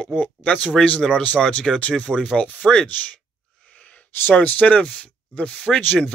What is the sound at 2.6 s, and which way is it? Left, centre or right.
Speech, centre.